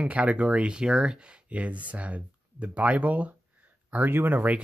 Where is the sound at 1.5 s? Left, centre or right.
Right.